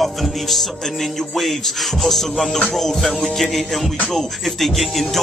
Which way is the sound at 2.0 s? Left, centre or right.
Centre.